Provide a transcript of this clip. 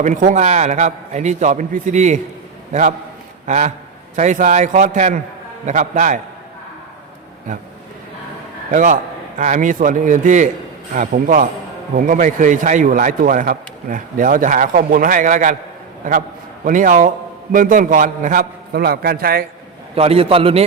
เป็นโค้ง R นะครับไอ้นี่เจาะเป็น PCD นะครับ ใช้ sine cos tan นะครับได้ นะครับ แล้วก็มีส่วนอื่นๆที่ผมก็ไม่เคยใช้อยู่หลายตัวนะครับนะเดี๋ยวจะหาข้อมูลมาให้กันแล้วกันนะครับ วันนี้เอาเบื้องต้นก่อนนะครับสำหรับการใช้จอดิจิตอลรุ่นนี้